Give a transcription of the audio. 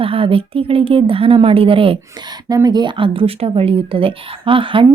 ವ್ಯಕ್ತಿಗಳಿಗೆ ದಾನ ಮಾಡಿದರೆ ನಮಗೆ ಅದೃಷ್ಟ ಒಲಿಯುತ್ತದೆ. ಆ ಹಣ್ಣು.